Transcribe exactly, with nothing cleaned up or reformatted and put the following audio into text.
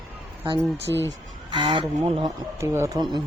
அஞ்சு ஆறு மூலம் இப்படி வரும்.